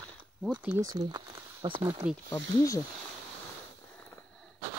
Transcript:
Вот если посмотреть поближе,